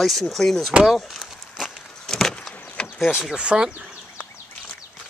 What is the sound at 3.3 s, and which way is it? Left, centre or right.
Speech, centre.